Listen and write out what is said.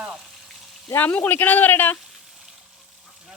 രാമു കുളിക്കണമെന്ന് പറയടാ.